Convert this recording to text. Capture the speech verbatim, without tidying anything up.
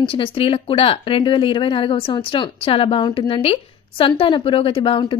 స్త్రీలకు కూడా రెండు వేల ఇరవై నాలుగవ సంవత్సరం చాలా బాగుంటుందండి. సంతాన పురోగతి బాగుంటుంది.